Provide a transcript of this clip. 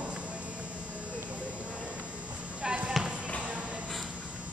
Drive down.